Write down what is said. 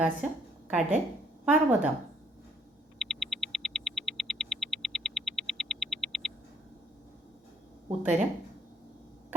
ആകാശം, കടൽ, പർവ്വതം. ഉത്തരം.